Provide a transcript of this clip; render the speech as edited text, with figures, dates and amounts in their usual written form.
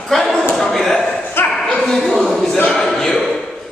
Show me that. Is that about you?